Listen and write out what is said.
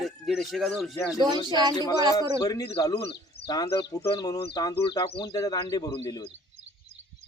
150 का 200 अंडे. 200 अंडी गोळा मला करून. बरणीत घालून तांदूळ फुटन म्हणून तांदूळ टाकून त्याच्यात अंडे भरून दिले होते.